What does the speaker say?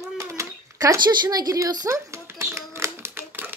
Kaç yaşına giriyorsun?